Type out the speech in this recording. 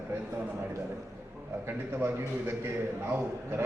ಪ್ರಯತ್ನವನ್ನು ಮಾಡಿದ್ದಾರೆ. ಖಂಡಿತವಾಗಿಯೂ ಇದಕ್ಕೆ ನಾವು.